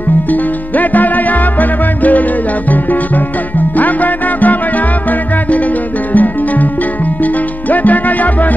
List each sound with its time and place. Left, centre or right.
0.3 s music: left
3.7 s music: left
6.1 s music: left
7.7 s music: left